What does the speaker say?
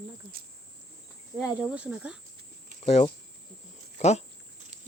नका. वेळ बसू नका. काय हो का?